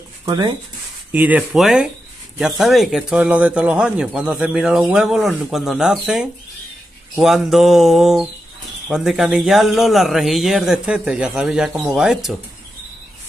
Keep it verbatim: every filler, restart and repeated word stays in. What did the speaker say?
Con él. Y después, ya sabéis que esto es lo de todos los años, cuando se miran los huevos, los, cuando nacen, cuando, cuando hay que anillarlos, las rejillas y el destete, ya sabéis ya cómo va esto.